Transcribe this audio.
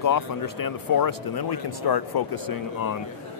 Off, understand the forest, and then we can start focusing on